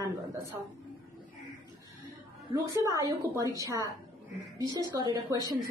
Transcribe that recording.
गर्दछ। लोकसेवा आयोगको परीक्षा विशेष गरेर क्वेसन।